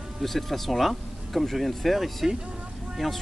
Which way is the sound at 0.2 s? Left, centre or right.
Centre.